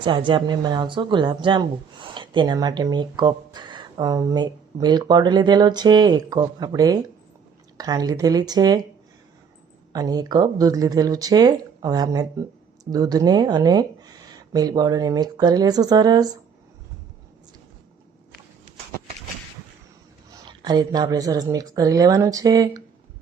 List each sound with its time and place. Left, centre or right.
0.0 s speech: centre
9.9 s speech: centre
20.4 s speech: centre